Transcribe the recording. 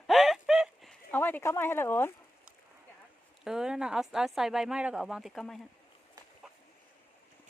เอาไว้ตี้เก๊าไม้หื้อเลยโอน เออ นั่นน่ะ เอาใส่ใบไม้แล้วก็เอาวางตี้เก๊าไม้ฮะ